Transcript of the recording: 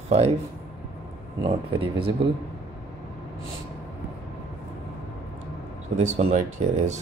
5, not very visible. So this one right here is